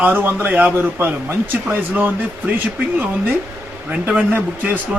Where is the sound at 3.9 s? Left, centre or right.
Right.